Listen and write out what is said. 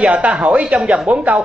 Giờ ta hỏi trong vòng 4 câu.